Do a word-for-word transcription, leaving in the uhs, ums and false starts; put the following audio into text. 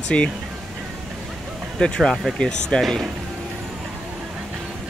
See, the traffic is steady.